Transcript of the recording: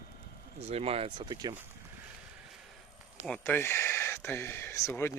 Займається таким. От, та й сьогодні.